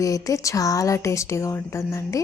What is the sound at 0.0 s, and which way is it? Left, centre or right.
A woman's voice, left.